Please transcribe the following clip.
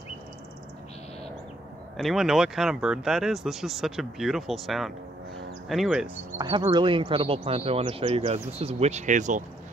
Anyone know what kind of bird that is? This is such a beautiful sound. Anyways, I have a really incredible plant I want to show you guys. This is witch hazel.